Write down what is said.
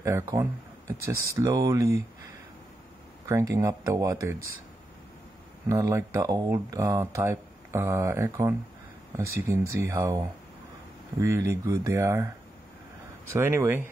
Aircon. It's just slowly cranking up the wattage. Not like the old type aircon. As you can see how really good they are. So anyway,